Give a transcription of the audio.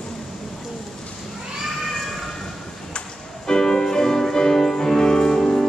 (no speech)